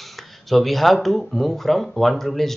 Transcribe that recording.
So we have to move from one privilege